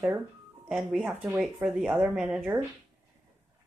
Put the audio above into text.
And we have to wait for the other manager.